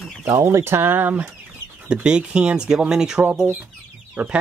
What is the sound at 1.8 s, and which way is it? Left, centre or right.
Speech, right.